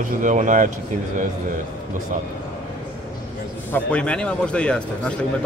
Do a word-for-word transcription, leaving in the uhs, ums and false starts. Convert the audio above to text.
Da je ovo najjači tim Zvezde do sada? Pa po imenima možda i jeste. Znaš šta, ima.